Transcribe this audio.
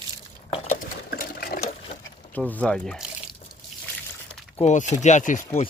То ззаді. У кого сидячий спосіб.